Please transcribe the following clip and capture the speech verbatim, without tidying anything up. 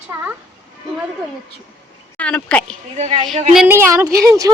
అది కొయ్యొచ్చు. ఆనపకాయ నిన్న ఆనపకాయ నుంచి.